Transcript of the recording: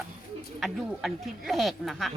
อายุอันที่แรกนะฮะ